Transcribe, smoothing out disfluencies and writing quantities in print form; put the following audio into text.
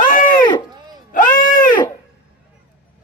ఏయ్! ఏయ్!